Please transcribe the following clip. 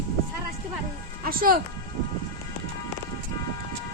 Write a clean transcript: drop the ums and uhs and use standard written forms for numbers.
Sir, আসতে পারে? আসো।